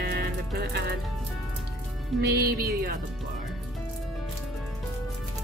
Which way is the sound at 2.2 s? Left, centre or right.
Right.